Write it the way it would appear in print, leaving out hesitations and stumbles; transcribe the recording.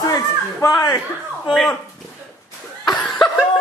6, 5, 4.